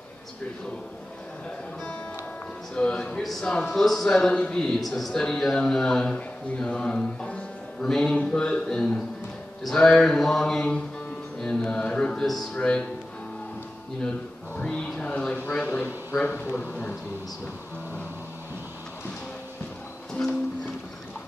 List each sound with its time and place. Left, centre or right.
2.7 s a man's voice: centre
14.6 s speech: centre
14.9 s a sound: centre
15.5 s a man's voice: centre